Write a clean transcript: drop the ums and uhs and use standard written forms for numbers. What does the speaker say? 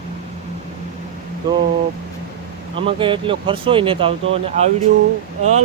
તો આમાં કંઈ એટલો ખર્ચોય નથી આવતો અને આવડ્યું.